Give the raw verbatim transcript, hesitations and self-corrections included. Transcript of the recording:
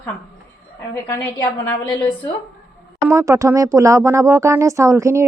খাম আৰু সেইকাৰণে এতিয়া বনাবলৈ লৈছোঁ। মই প্ৰথমে পোলাও বনাবৰ কাৰণে চাউলখিনি।